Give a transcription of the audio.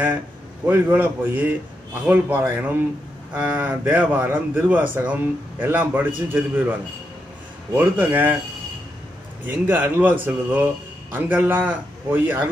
கோயில் கோயிலாக போய் அகவல் பாராயணம், தேவாரம், திருவாசகம் எல்லாம் படித்து செத்து போயிடுவாங்க. ஒருத்தங்க எங்கே அருள்வாக்கு சொல்லுதோ அங்கெல்லாம் போய்.